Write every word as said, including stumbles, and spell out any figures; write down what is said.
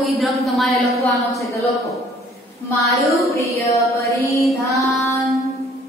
Drum તમારે લખવાનો છે, તો લખો: મારું પ્રિય પરિધાન.